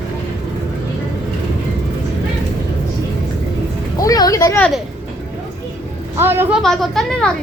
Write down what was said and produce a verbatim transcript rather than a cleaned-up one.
우리 여기 내려야 돼. 아, 야, 그거 말고 딴 데.